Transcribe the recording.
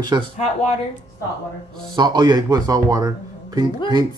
Hot water. Salt water. Salt. Oh yeah, you can put salt water. Pink.